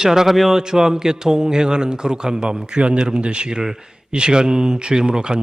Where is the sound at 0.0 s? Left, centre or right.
Centre.